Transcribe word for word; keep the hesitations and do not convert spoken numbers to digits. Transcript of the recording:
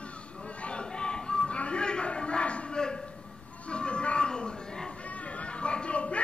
Now, you ain't got the rashes that Sister Brown over there, but your